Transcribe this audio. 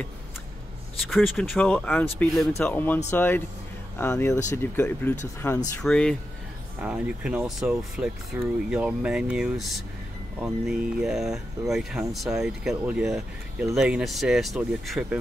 It's cruise control and speed limiter on one side, and the other side you've got your Bluetooth hands-free, and you can also flick through your menus on the right hand side to get all your lane assist, all your trip.